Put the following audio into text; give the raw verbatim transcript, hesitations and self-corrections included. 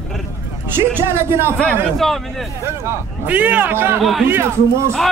Și cele din afară. Asta îmi pare răduce frumos.